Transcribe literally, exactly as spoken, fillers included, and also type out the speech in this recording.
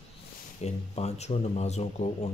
इन पांचों नमाज़ों को उन।